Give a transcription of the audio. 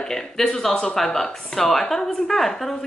This was also $5, so I thought it wasn't bad. I thought it was a